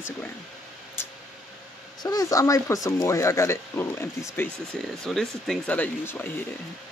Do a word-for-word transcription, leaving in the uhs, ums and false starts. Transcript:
Instagram. So this, I might put some more here. I got a little empty spaces here. So this is things that I use right here.